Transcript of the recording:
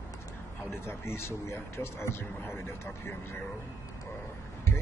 Our delta P, so we are just assuming we have a delta P of 0. Okay.